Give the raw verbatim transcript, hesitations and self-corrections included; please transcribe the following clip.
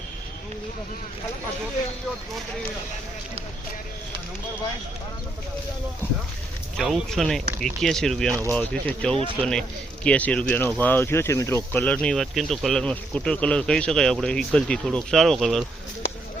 ચૌદસો ને એક્યાસી રૂપિયાનો ભાવ થયો છે. ચૌદસો ને એક્યાસી રૂપિયાનો ભાવ થયો છે મિત્રો. કલરની વાત કરીએ તો કલરમાં સ્કૂટર કલર કહી શકાય આપણે, ઈગલથી થોડોક સારો કલર.